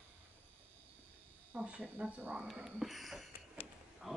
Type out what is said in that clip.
Oh shit, that's the wrong thing.